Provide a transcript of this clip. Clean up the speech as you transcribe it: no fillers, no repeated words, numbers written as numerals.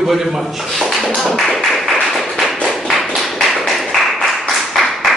Very much.